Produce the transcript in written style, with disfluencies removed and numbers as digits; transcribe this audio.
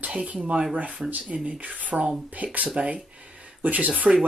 Taking my reference image from Pixabay, which is a free